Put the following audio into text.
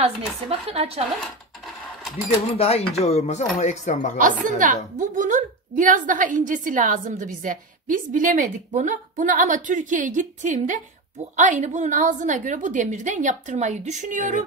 Haznesi. Bakın açalım. Bir de bunun daha ince olması, ona ekstra bak lazım. Aslında bunun biraz daha incesi lazımdı bize. Biz bilemedik bunu. Bunu ama Türkiye'ye gittiğimde bu aynı bunun ağzına göre bu demirden yaptırmayı düşünüyorum. Evet.